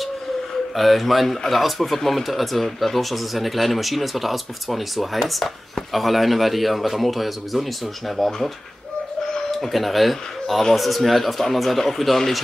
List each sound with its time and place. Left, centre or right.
0.7 s speech: centre